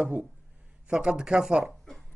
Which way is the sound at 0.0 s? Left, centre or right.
Right.